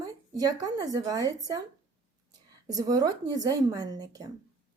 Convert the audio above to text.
Яка називається "Зворотні займенники".